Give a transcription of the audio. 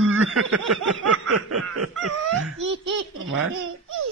Mas.